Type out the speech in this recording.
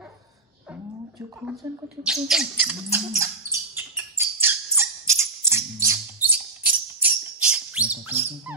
អូ ជួយខ្លួនសិនកូន ជួយខ្លួនសិន។ ទៅទៅទៅ។